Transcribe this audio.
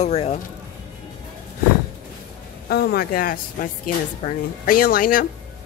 Real. Oh my gosh, my skin is burning. Are you in line now?